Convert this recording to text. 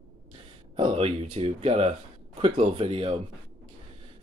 Hello YouTube, got a quick little video.